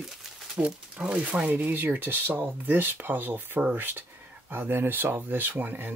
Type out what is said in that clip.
We'll probably find it easier to solve this puzzle first than to solve this one.